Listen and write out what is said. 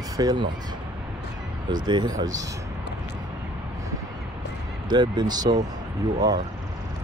Fail not. As they've been, so you are.